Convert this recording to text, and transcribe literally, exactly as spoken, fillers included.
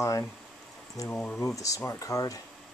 Then we'll remove the smart card.